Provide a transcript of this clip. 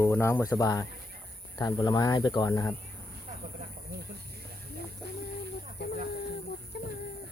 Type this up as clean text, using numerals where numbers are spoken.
น้องบุษบา ทานผลไม้ไปก่อนนะครับ